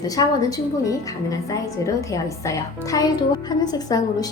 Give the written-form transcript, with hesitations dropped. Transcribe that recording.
샤워는 충분히 가능한 사이즈로 되어 있어요. 타일도 하늘 색상으로.